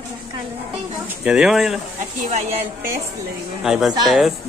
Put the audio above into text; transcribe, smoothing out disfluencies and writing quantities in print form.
¿Qué dijo, Ayla? Aquí va ya el pez, le digo. Ahí va el pez.